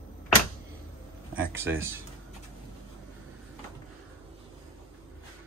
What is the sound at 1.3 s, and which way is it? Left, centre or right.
Speech, centre.